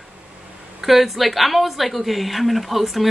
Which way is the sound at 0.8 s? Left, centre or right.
Centre.